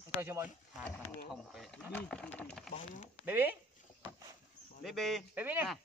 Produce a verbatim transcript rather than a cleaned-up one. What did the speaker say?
Kau cuma Thà thằng thông về. Baby. Baby. Baby này.